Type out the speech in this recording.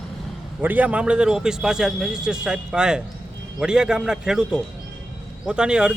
વડિયા મામલતદાર office પાસે આજ magistrate સાહેબ પાસે વડિયા ગામના ખેડૂતો પોતાની અરજી.